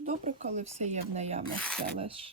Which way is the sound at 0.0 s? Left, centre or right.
Right.